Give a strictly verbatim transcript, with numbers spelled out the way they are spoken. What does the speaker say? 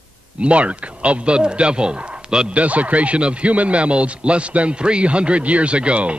Mark of the Devil, the desecration of human mammals less than three hundred years ago.